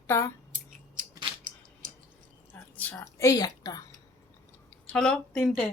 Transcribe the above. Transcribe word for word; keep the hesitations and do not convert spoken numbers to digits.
একটা, আচ্ছা এই একটা হলো তিনটে।